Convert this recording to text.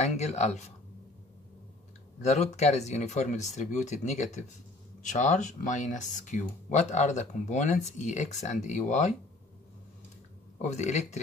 Angle alpha. The rod carries uniformly distributed negative charge minus Q. What are the components EX and EY of the electric